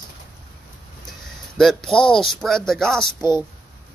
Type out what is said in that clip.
That Paul spread the gospel.